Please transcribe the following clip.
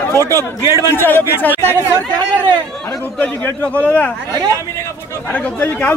Photo gate बंद करो, gate. अरे सर, क्या कर रहे हैं? अरे गुप्ता जी, गेट तो खोलो ना। अरे गुप्ता जी, क्या?